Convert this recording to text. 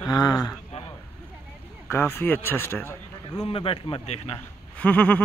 हाँ, काफ़ी अच्छा स्टैचू। रूम में बैठ के मत देखना।